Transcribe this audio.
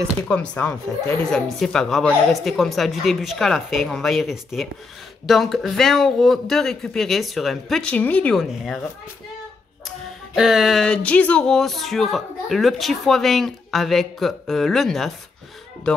Rester comme ça en fait, hein, les amis, c'est pas grave, on est resté comme ça du début jusqu'à la fin, on va y rester. Donc 20 euros de récupérer sur un petit millionnaire. 10 euros sur le petit x20 avec le 9.